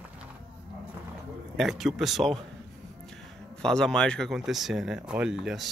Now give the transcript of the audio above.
É aqui o pessoal faz a mágica acontecer, né? Olha.